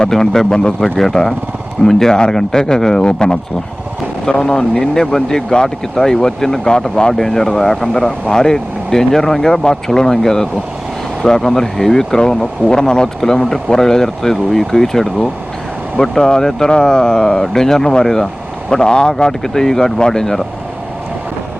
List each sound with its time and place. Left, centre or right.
0.0 s speech: centre
8.3 s speech: centre